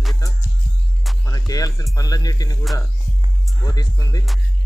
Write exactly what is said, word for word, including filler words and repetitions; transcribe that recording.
గీత మనం చేయాల్సిన పనులన్నిటిని కూడా బోధిస్తుంది.